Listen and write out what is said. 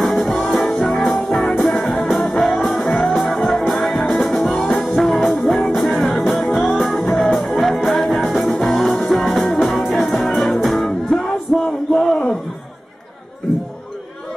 Mojo working. I got the mojo working. I got the mojo working, but I just wanna work.